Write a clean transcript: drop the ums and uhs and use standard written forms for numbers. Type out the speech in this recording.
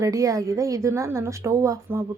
ರೆಡಿಯಾಗಿದೆ. ಇದನ್ನು ನಾನು ಸ್ಟೌವ್ ಆಫ್ ಮಾಡಿಬಿಟ್ಟು.